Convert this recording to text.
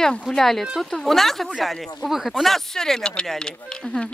Гуляли? Тут У нас гуляли. У выходцах? У нас все время гуляли.